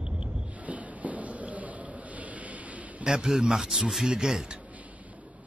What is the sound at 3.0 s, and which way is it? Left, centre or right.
A woman's voice, centre.